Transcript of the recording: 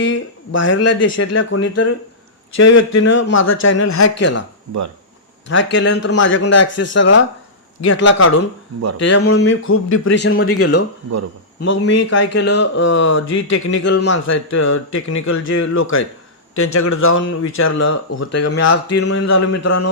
बाहेरल्या देशातल्या कोणीतरी च्या व्यक्तीनं माझा चॅनल हॅक केला. हॅक केल्यानंतर माझ्याकडून ॲक्सेस सगळा घेतला काढून. त्याच्यामुळे मी खूप डिप्रेशनमध्ये गेलो. मग मी काय केलं, जी टेक्निकल माणसं आहेत, टेक्निकल जे लोक आहेत त्यांच्याकडे जाऊन विचारलं होतं का. मी आज 3 महिने झालं मित्रांनो.